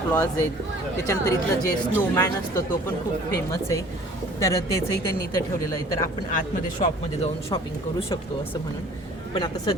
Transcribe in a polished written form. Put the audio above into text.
Clause आहेत. त्याच्यानंतर इथलं जे स्नोमॅन असतो तो पण खूप फेमस आहे, तर त्याचंही त्यांनी इथं ठेवलेलं आहे. तर आपण आतमध्ये शॉपमध्ये जाऊन शॉपिंग करू शकतो असं म्हणून. पण आता सध्या.